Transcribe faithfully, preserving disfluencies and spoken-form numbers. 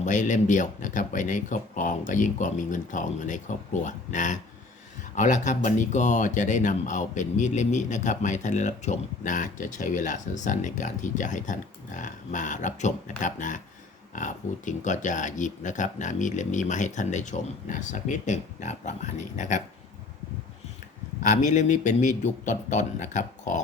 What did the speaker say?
ไว้เล่มเดียวนะครับไว้ในครอบครองก็ยิ่งกว่ามีเงินทองอยู่ในครอบครัวนะ เอาละครับวันนี้ก็จะได้นำเอาเป็นมีดเล่มนี้นะครับมาให้ท่านได้รับชมนะจะใช้เวลาสั้นๆในการที่จะให้ท่าน มารับชมนะครับนะ พูดถึงก็จะหยิบนะครับนะมีดเล่มนี้มาให้ท่านได้ชมนะสักนิดหนึ่งนะประมาณนี้นะครับ มีดเล่มนี้เป็นมีดยุคต้นๆนะครับของ